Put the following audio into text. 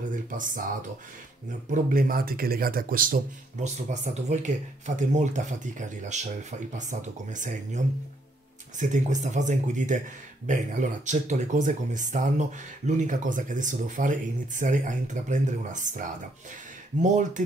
Del passato, problematiche legate a questo vostro passato. Voi che fate molta fatica a rilasciare il passato come segno, siete in questa fase in cui dite: bene, allora accetto le cose come stanno, l'unica cosa che adesso devo fare è iniziare a intraprendere una strada. Molti